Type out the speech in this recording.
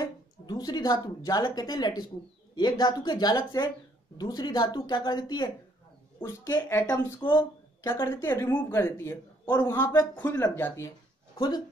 दूसरी धातु, जालक कहते हैं लैटिस को, एक धातु के जालक से दूसरी धातु क्या कर देती है, उसके एटम्स को क्या कर देती है, रिमूव कर देती है और वहां पे खुद लग जाती है, खुद।